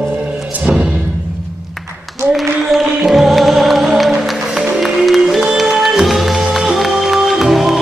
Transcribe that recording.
En la vida brilla el oro.